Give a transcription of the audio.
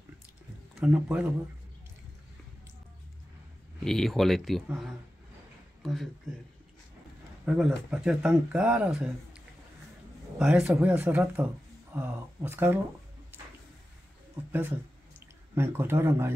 Entonces no puedo, pues. Híjole, tío. Ajá. Entonces, luego las pastillas están caras. Para eso fui hace rato a buscarlo. Los pesos. Me encontraron allá.